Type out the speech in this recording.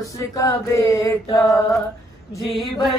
उसका बेटा जी।